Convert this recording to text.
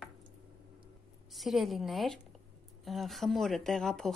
Սիրելիներ, խմորը տեղափոխ։